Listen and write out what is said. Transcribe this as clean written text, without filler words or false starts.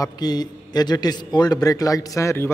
आपकी as it is old brake lights हैं।